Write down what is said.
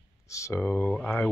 So I